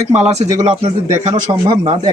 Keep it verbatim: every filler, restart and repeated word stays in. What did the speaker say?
মাল আছে যেগুলো আপনাদের দেখানো সম্ভব না।